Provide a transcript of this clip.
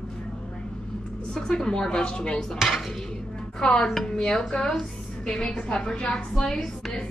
This looks like more vegetables than I want to eat. Called Miyoko's. They make a pepper jack slice. This